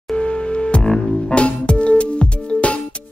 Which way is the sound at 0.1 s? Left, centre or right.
Left.